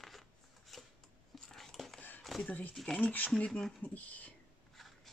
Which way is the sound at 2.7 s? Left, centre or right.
Centre.